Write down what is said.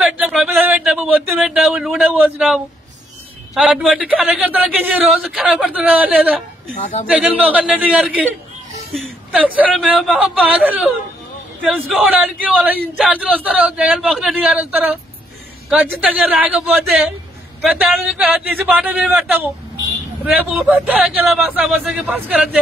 పెట్టాము, ప్రమిద పెట్టాము, ఒత్తి పెట్టాము, నూనె పోసినాము. అటువంటి కార్యకర్తలకి ఈ రోజు కనపడుతున్నావా లేదా? జగన్మోహన్ రెడ్డి గారికి తక్షణమే మా బాధలు తెలుసుకోవడానికి వాళ్ళ ఇన్ఛార్జీలు వస్తారు, జగన్మోహన్ రెడ్డి గారు వస్తారు. ఖచ్చితంగా రాకపోతే పెద్ద తీసి మాట మీద పెడతాము. రేపు మధ్యాహ్నం మా సమస్యకి పరిష్కారం.